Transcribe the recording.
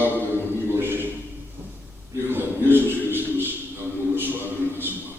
Prawdę i miłość. Niech On, Jezus Chrystus, nam błogosławi i nas.